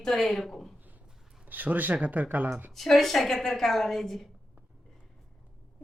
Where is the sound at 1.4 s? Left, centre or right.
Right.